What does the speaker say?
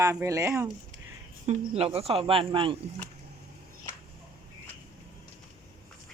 บ้านไปแล้ว เราก็เข้าบ้านมั่ง